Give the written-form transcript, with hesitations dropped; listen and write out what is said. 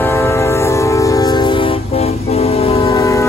(no speech)